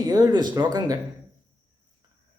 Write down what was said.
7 ஸ்லோகங்கள்.